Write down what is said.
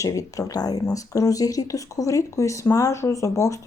Відправляю на розігріту сковорідку і смажу з обох сторін.